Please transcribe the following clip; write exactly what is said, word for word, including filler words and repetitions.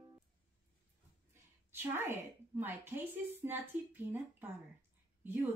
Try it, my Casey's Nutty Peanut Butter. You